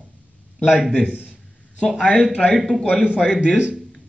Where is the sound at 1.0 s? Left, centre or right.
Right.